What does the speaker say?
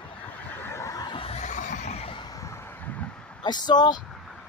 I saw.